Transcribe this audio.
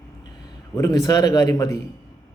ഒരു നിസ്സാര കാര്യം മതി.